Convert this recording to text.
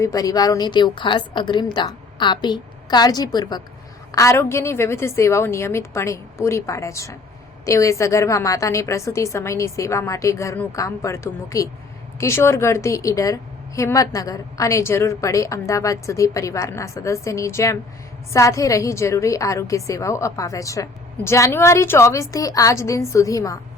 પરિવારોને તેઓ ખાસ અગ્રિમતા આપી કાળજીપૂર્વક આરોગ્યની વિવિધ સેવાઓ નિયમિતપણે પૂરી પાડે છે. તેઓએ સગર્ભા માતાને પ્રસૂતિ સમયની સેવા માટે ઘરનું કામ પડતું મૂકી કિશોરગઢથી ઈડર, હિંમતનગર અને જરૂર પડે અમદાવાદ સુધી પરિવારના સદસ્યની જેમ સાથે રહી જરૂરી આરોગ્ય સેવાઓ અપાવે છે. જાન્યુઆરી 24થી આજ દિન સુધીમાં.